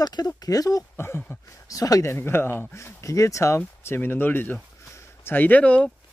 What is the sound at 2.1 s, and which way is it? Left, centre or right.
Speech, left.